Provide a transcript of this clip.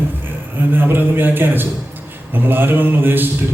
അവരത് വ്യാഖ്യാനിച്ചത്. നമ്മളാരും അങ്ങനെ ഉദ്ദേശിച്ചിട്ടില്ല.